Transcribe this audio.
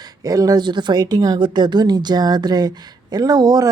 ಎಲ್ಲರ ಜೊತೆ ಫೈಟಿಂಗ್ ಆಗುತ್ತೆ, ಅದು ನಿಜ. ಆದರೆ ಎಲ್ಲ ಓವರ್.